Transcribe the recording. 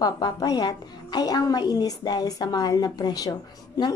Papapayat ay ang mainis dahil sa mahal na presyo ng